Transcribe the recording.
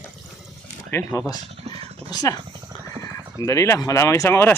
Ayun, mga boss. Tapos na. Ang dali lang, wala mang isang oras.